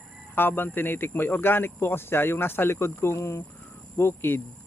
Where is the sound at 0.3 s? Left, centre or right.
Left.